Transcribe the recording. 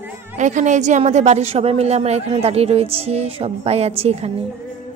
আর এখানে এই যে আমাদের বাড়ির সবাই মিলে আমরা এখানে দাঁড়িয়ে রয়েছি, সবাই আছে এখানে।